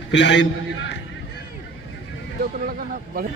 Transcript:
खिलाड़ी।